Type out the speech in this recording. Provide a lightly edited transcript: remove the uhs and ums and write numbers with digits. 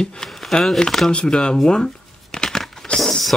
And it comes with a one.